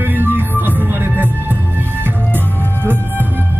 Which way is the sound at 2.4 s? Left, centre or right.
Left.